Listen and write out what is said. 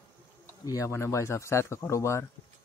ये अपना भाई साहब शहद का कारोबार।